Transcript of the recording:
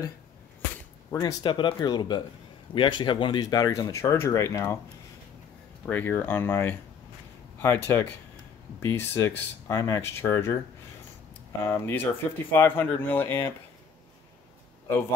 We're gonna step it up here a little bit. We actually have one of these batteries on the charger right now, right here on my high-tech B6 iMAX charger. These are 5500 milliamp.